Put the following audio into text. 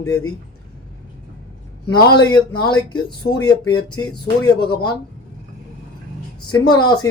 தேதி நாளைக்கு சூரிய பெயர்ச்சி. சூரிய பகவான் சிம்ம ராசி.